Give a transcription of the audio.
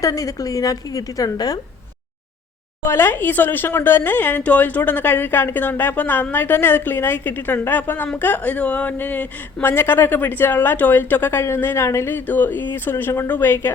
തന്നെ ഇത് ക്ലീനാക്കി കിട്ടിയിട്ടുണ്ട്. അതുപോലെ ഈ സൊല്യൂഷൻ കൊണ്ട് തന്നെ ഞാൻ ടോയ്ലറ്റൂടെ ഒന്ന് കഴുകി കാണിക്കുന്നുണ്ട്. അപ്പോൾ നന്നായിട്ട് തന്നെ അത് ക്ലീനാക്കി കിട്ടിയിട്ടുണ്ട്. അപ്പോൾ നമുക്ക് ഇത് മഞ്ഞക്കറയൊക്കെ പിടിച്ചുള്ള ടോയ്ലറ്റൊക്കെ കഴുകുന്നതിനാണെങ്കിലും ഇത് ഈ സൊല്യൂഷൻ കൊണ്ട് ഉപയോഗിക്കാം.